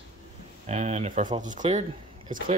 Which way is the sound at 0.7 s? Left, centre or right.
Right.